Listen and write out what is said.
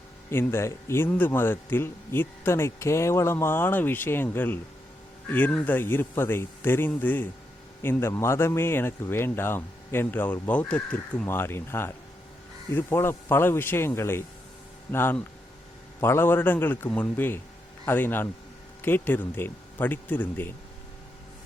இந்த இந்து மதத்தில் இத்தனை கேவலமான விஷயங்கள் இருப்பதை தெரிந்து இந்த மதமே எனக்கு வேண்டாம் என்று அவர் பௌத்தத்திற்கு மாறினார். இதுபோல பல விஷயங்களை நான் பல வருடங்களுக்கு முன்பே அதை நான் கேட்டிருந்தேன், படித்திருந்தேன்.